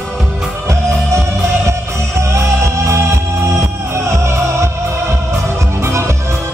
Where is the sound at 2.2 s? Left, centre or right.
Right.